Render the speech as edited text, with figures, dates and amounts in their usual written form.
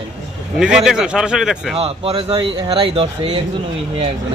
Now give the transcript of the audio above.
নিজেই দেখছেন, সরাসরি দেখছেন? হ্যাঁ, পরে যাই হেরাই ধরছে, এই একজন ওই হে একজন।